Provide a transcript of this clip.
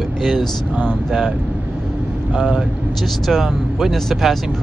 Is that just witness the passing.